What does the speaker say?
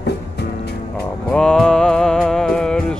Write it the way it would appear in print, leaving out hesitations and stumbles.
Amar.